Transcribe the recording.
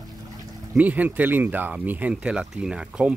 Mi gente linda, mi gente latina,